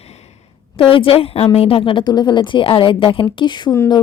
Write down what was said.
তো এই যে আমি ঢাকনাটা তুলে ফেলেছি, আর দেখেন কি সুন্দর।